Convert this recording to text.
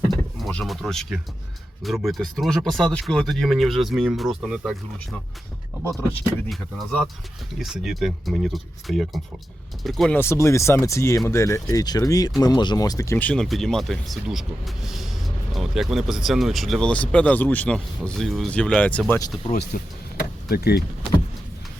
Можемо трошки зробити строже посадочку, але тоді мені вже з моїм ростом не так зручно. Або трошечки від'їхати назад і сидіти, мені тут стає комфортно. Прикольна особливість саме цієї моделі HR-V: ми можемо ось таким чином підіймати сидушку. От, як вони позиціонують, що для велосипеда зручно з'являється, бачите, простір такий.